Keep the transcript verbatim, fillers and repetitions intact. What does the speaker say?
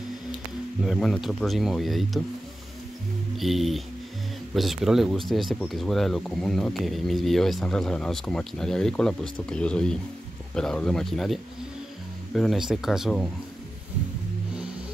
Nos vemos en otro próximo videito y pues espero les guste este, porque es fuera de lo común, ¿no? Que mis videos están relacionados con maquinaria agrícola, puesto que yo soy operador de maquinaria, pero en este caso.